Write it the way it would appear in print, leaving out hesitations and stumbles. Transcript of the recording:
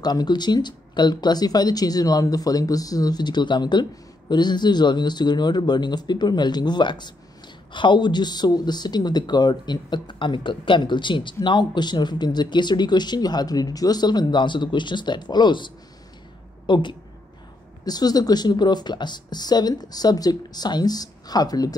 Chemical change. Classify the changes involved in the following processes of physical chemical variations: dissolving of sugar in water, burning of paper, melting of wax. How would you show the setting of the curd in a chemical change? Now question number 15 is a case study question. You have to read it yourself and answer the questions that follows. Okay, this was the question paper of class 7th, subject science, half yearly.